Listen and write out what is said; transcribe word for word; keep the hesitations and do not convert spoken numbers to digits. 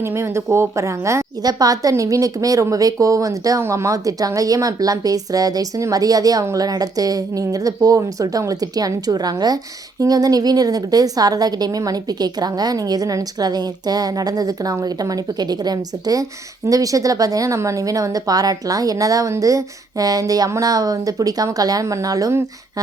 இனிமேல் வந்து கோவப்படுறாங்க. இதை பார்த்த நிவினுக்குமே ரொம்பவே கோவம் வந்துட்டு அவங்க அம்மாவை திட்டுறாங்க. ஏம்மா இப்படிலாம் பேசுகிற, தயவு செஞ்சு மரியாதையாக அவங்கள நடத்து, நீங்கிறது போ அப்படின்னு சொல்லிட்டு அவங்கள திட்டி அனுப்பிச்சி விட்றாங்க. இங்கே வந்து நிவின் இருந்துக்கிட்டு சாரதா கிட்டேயுமே மன்னிப்பு கேட்குறாங்க. நீங்கள் எதுவும் நினச்சிக்கிறாதீங்க அத்தை, நடந்ததுக்கு நான் உங்ககிட்ட மன்னிப்பு கேட்டுக்கிறேன் அப்படின்னு சொல்லிட்டு. இந்த விஷயத்தில் பார்த்தீங்கன்னா நம்ம நிவினை வந்து பாராட்டலாம். என்னதான் வந்து இந்த யமுனாவை வந்து பிடிக்காம கல்யாணம் பண்ணாலும்.